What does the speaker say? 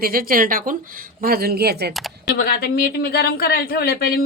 त्याच्यात चणे टाकून भाजून घ्यायचे आहेत. हे बघा, आता मीठ मी गरम करायला ठेवले पहिले.